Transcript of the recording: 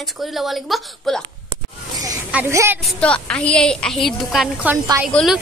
কৰি ল'ব লাগিব, ব'লক। আৰু সেই দোস্ত, আহি আহি দোকানখন পাই গ'লো।